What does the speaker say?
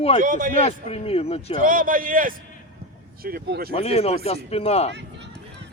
Мяч прими вначале. Тёма есть! Шире, Пугач. Малина, у тебя спина.